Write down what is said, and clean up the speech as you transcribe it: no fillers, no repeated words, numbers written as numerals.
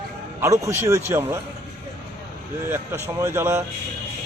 আরও খুশি হয়েছি আমরা যে একটা সময় যারা